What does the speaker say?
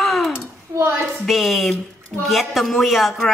What? Babe, what? Get the muyok.